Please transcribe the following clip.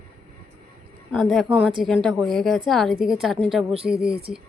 আর দেখো আমার চিকেনটা হয়ে গেছে, আর এদিকে চাটনিটা বসিয়ে দিয়েছি।